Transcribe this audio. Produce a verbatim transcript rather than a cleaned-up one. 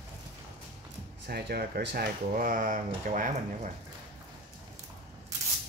Size cho cỡ size của người châu Á mình nha các bạn.